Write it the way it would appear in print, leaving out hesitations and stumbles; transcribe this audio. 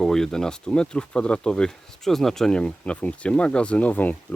Około 11 m2 z przeznaczeniem na funkcję magazynową.